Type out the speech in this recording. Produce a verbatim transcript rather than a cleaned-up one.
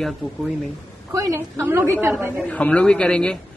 तो कोई नहीं। कोई नहीं, हम लोग ही कर देंगे। हम लोग भी करेंगे।